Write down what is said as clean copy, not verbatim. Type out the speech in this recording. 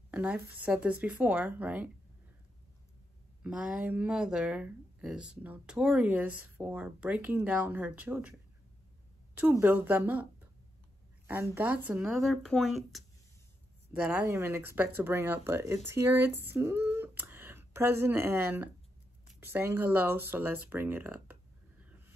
And I've said this before, right? My mother is notorious for breaking down her children to build them up. And that's another point that I didn't even expect to bring up, but it's here, it's present and saying hello, so let's bring it up.